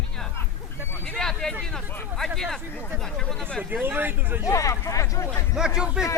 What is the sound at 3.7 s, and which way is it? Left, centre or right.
Speech, right.